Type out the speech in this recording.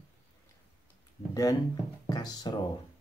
dan kasroh.